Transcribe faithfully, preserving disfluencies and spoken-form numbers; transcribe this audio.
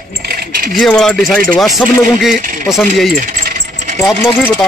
ये वाला डिसाइड हुआ, सब लोगों की पसंद यही है। तो आप लोग भी बता।